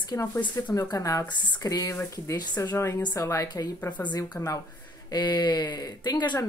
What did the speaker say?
Que não for inscrito no meu canal, que se inscreva, que deixe seu joinha, seu like aí pra fazer o canal ter engajamento.